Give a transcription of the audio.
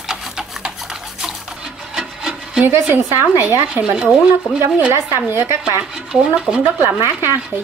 Như cái xương sáo này á, thì mình uống nó cũng giống như lá sâm vậy đó các bạn, uống nó cũng rất là mát ha. Thì